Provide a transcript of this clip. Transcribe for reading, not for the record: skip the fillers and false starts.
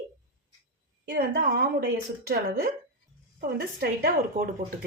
இது வந்து ஆமுடைய சுற்றளவு. இப்போ வந்து ஸ்ட்ரைட்டாக ஒரு கோடு போட்டுக்கலாம்.